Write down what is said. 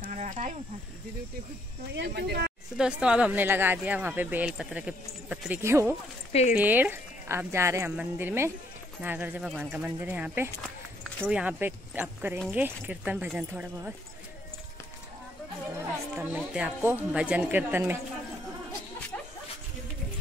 तो दोस्तों अब हमने लगा दिया वहाँ पे बेल पत्री के वो पेड़। आप जा रहे हैं हम मंदिर में, नागार्जुन भगवान का मंदिर है यहाँ पे। तो यहाँ पे आप करेंगे कीर्तन भजन थोड़ा बहुत, तब मिलते हैं आपको भजन कीर्तन में।